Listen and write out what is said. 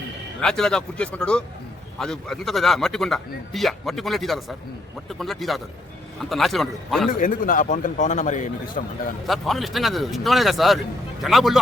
న్యాచురల్గా కుర్చీ చేసుకుంటాడు. అది అంత కదా మట్టి కుండ టీయా, మట్టి కుండలో టీ తాగుతాడు సార్. మట్టి కుండలో టీ తాగుతాడు. అంత న్యాచురల్ ఉంటుంది. ఎందుకు నా పవన్ అన్న మరి మీకు ఇష్టం అంతగానో? సార్, పవన్ ఇష్టం కాదు, ఇష్టమనే కదా సార్. జనాభాలో.